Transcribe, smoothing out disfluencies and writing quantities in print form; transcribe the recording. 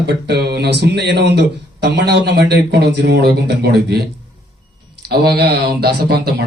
But ನಾವು ಸುಮ್ಮನೆ ಏನೋ ಒಂದು ತಮ್ಮಣ್ಣ ಅವ್ರನ್ನ ಮಂಡೆ ಇಟ್ಕೊಂಡು ಒಂದು ಸಿನಿಮಾ ಮಾಡ್ಬೇಕು ಅಂತ ಅನ್ಕೊಂಡಿದ್ವಿ. ಅವಾಗ ಒಂದು ದಾಸಪ್ಪ ಅಂತ.